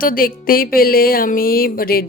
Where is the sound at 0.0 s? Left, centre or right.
Left.